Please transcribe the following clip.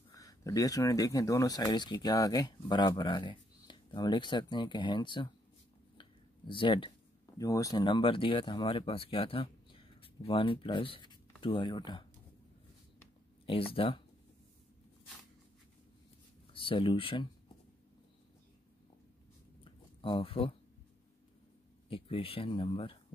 तो dear student देखें दोनों साइड इसके क्या आ गए, बराबर आ गए। तो हम लिख सकते हैं कि हेंस z जो उसने नंबर दिया था हमारे पास क्या था, 1 plus 2 iota is the solution of equation number।